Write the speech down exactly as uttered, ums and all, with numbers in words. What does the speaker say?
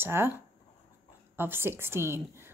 of sixteen.